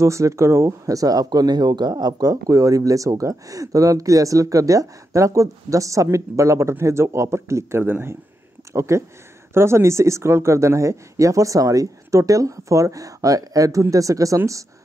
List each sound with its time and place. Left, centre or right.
0.0 s speech: right